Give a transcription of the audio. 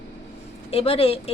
এবারে।